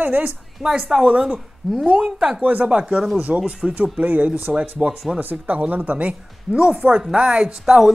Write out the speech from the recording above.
Inês, mas tá rolando muita coisa bacana nos jogos free to play aí do seu Xbox One. Eu sei que tá rolando também no Fortnite, tá rolando.